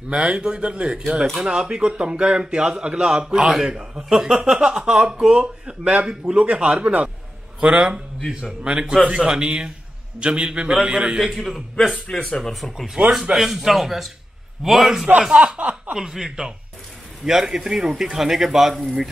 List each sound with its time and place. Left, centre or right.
0.1 s a man's voice: centre
4.3 s a man's voice: right
7.7 s a man's voice: centre
11.1 s speech: centre
12.1 s speech: centre
12.8 s a man's voice: centre
15.1 s a man's voice: right